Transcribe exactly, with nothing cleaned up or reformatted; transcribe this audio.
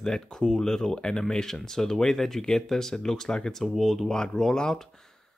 That cool little animation. So the way that you get this, it looks like it's a worldwide rollout.